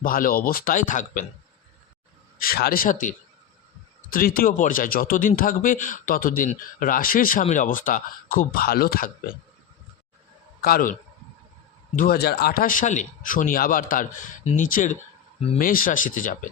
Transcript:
ভালো অবস্থায় থাকবেন। সাড়ে সাতির তৃতীয় পর্যায় যতদিন থাকবে ততদিন রাশির স্বামীর অবস্থা খুব ভালো থাকবে। কারণ 2028 সালে শনি আবার তার নিচের মেষ রাশিতে যাবেন।